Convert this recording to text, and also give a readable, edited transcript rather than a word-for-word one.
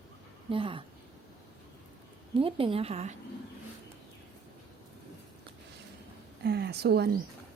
เนี่ยค่ะ นิดนึงนะคะ ส่วน